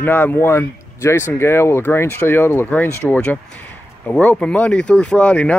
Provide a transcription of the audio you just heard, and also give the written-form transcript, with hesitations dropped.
91, Jason Gale with LaGrange Toyota, LaGrange, Georgia. We're open Monday through Friday, 9